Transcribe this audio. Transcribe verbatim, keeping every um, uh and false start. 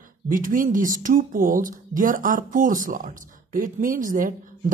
Between these two poles there are four slots. So it means that.